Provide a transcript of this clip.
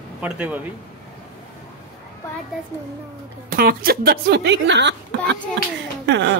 पढ़ते हुए अभी? 5-10 महीना हो गया। 5-10 महीना? 5-6 महीना। हाँ।